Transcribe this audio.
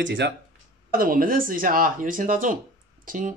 紧张。那我们认识一下啊，由轻到重，轻。